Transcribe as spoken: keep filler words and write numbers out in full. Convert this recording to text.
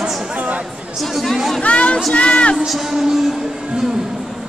Sotto di Marco, Germany, Blue.